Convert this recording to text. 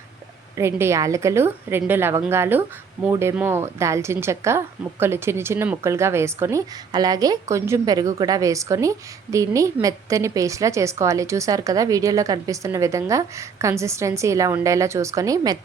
2 యాలకులు, 2 లవంగాలు, 3 దాల్చిన చెక్క ముక్కలు చిన్న చిన్న ముక్కలుగా వేసుకొని, అలాగే కొంచెం పెరుగు కూడా వేసుకొని దీన్ని మెత్తని పేస్ట్లా చేసుకోవాలి. చూసారు కదా, వీడియోలో కనిపిస్తున్న విధంగా కన్సిస్టెన్సీ ఇలా ఉండేలా చూసుకొని.